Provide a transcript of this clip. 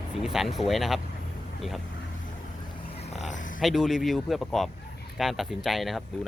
สีสันสวยนะครับ นี่ครับ ให้ดูรีวิวเพื่อประกอบการตัดสินใจนะครับดู